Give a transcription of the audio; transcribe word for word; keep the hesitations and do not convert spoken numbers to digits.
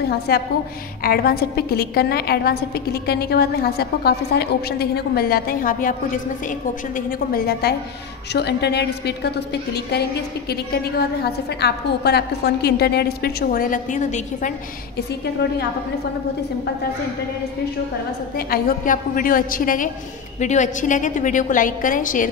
यहाँ से आपको एडवांस सेट पे क्लिक करना है। एडवांस सेट पे क्लिक करने के बाद में यहाँ से आपको काफ़ी सारे ऑप्शन देखने को मिल जाते हैं। यहाँ भी आपको जिसमें से एक ऑप्शन देखने को मिल जाता है show internet speed का, तो उस पर क्लिक करेंगे। इस पर क्लिक करने के बाद में यहाँ से फ्रेंड आपको ऊपर आपके फ़ोन की internet speed show होने लगती है। तो देखिए फ्रेंड, इसी के अकॉर्डिंग आप अपने फ़ोन में बहुत ही सिंपल तरह से internet speed show करवा सकते हैं। I hope कि आपको वीडियो अच्छी लगे। वीडियो अच्छी लगे तो वीडियो को लाइक करें, शेयर।